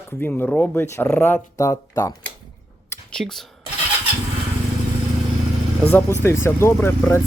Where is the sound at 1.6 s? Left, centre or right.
Left.